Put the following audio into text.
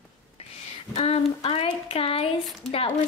Alright guys, that was